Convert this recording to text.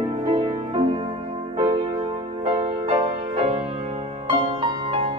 (no speech)